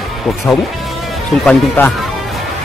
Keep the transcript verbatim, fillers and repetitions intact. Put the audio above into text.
cuộc sống xung quanh chúng ta.